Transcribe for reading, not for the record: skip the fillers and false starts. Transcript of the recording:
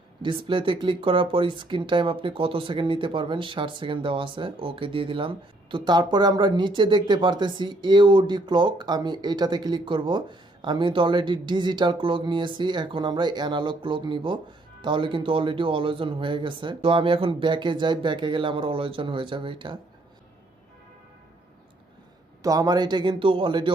ডিসপ্লেতে ক্লিক করার পর স্ক্রিন টাইম আপনি কত সেকেন্ড নিতে পারবেন, 60 সেকেন্ড দেওয়া আছে, ওকে দিয়ে দিলাম। তো তারপরে আমরা নিচে দেখতে পারতেছি এওডি ক্লক, আমি এটাতে ক্লিক করব। আমি তো already digital clock নিয়েছি, এখন আমরা অ্যানালগ ক্লক নিব, তাহলে কিন্তু already always on হয়ে গেছে। তো আমি এখন ব্যাকে যাই, ব্যাকে গেলে আমার অলওয়েজ অন হয়ে যাবে এটা। তো আমার এটা কিন্তু অলরেডি।